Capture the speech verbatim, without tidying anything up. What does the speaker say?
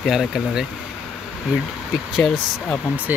प्यारा कलर है। पिक्चर्स आप हमसे।